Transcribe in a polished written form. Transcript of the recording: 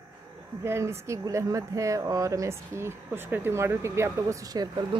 Brand इसकी गुल अहमद है और मैं इसकी कोशिश करती हूँ मॉडल पिक भी आप लोगों से शेयर कर दूँ।